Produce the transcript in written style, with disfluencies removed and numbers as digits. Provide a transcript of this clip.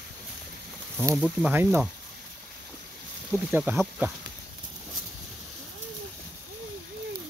ブキも入んの。ブキちゃうか、箱か。